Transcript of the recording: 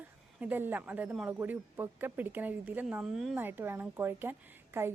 ഇതെല്ലാം, അതായത് മുളക് പൊടി ഉപ്പൊക്കെ പിടിക്കുന്ന രീതിയിൽ നന്നായിട്ട് വേണം കുഴയ്ക്കാൻ. കൈ.